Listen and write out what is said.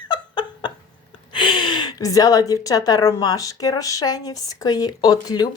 Взяла, дівчата, ромашки рошенівської. От.